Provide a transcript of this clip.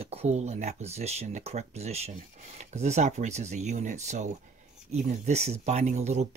Cool in that position, the correct position, because this operates as a unit. So even if this is binding a little